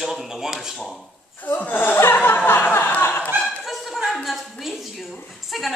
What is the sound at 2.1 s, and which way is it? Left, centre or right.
Chuckle, left.